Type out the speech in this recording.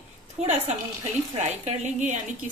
थोड़ा सा मूंगफली फ्राई कर लेंगे, यानी कि।